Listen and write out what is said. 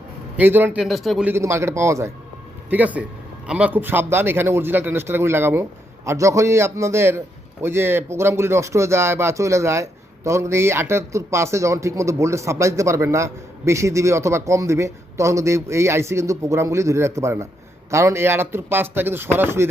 এই ধরনের ট্রানজিস্টারগুলি কিন্তু মার্কেটে পাওয়া যায়, ঠিক আছে। আমরা খুব সাবধান এখানে অরিজিনাল ট্রানজিস্টারগুলি লাগাবো। আর যখনই আপনাদের ওই যে প্রোগ্রামগুলি নষ্ট হয়ে যায় বা চলে যায়, তখন কিন্তু এই 78 পাশে যখন ঠিকমতো ভোল্টেজ সাপ্লাই দিতে পারবেন না, বেশি দিবে অথবা কম দিবে, তখন কিন্তু এই আইসি কিন্তু প্রোগ্রামগুলি ধরে রাখতে পারে না। কারণ এই 78 পাঁচটা কিন্তু সরাসরি।